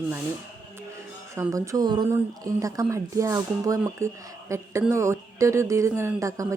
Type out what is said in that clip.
തിന്നാൻ. സംഭവം ചോറൊന്നും ഉണ്ടാക്കാൻ മടിയാകുമ്പോൾ നമുക്ക് പെട്ടെന്ന് ഒറ്റ ഒരു ഇതിൽ ഇങ്ങനെ ഉണ്ടാക്കാൻ.